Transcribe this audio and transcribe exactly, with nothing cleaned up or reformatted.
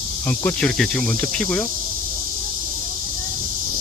암꽃이 이렇게 지금 먼저 피고요.